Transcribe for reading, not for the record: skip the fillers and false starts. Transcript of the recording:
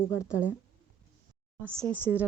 ಕೂಗಾಡ್ತಾಳೆ. ಆಸೆ ಸೀರಿಯಲ್.